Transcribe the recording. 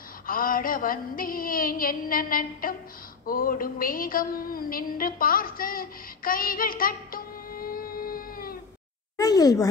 ஆட வந்தேன் என்ன நட்டம், ஓடும் மேகம் நின்று பார்த்து கைகள் தட்டும். சிறையில்.